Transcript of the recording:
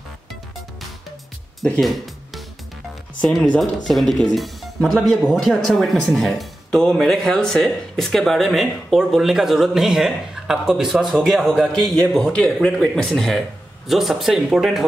देखिए same result 70 kg। मतलब ये बहुत ही अच्छा वेट मशीन है। तो मेरे ख्याल से इसके बारे में और बोलने का ज़रूरत नहीं है, आपको विश्वास हो गया होगा कि ये बहुत ही accurate weight machine है। जो सबसे इम्पोर्टेंट।